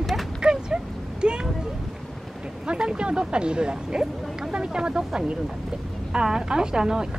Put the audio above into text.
こんにちは。元気。まさみちゃんはどっかにいるらしい。まさみちゃんはどっかにいるんだって。あ、あの人。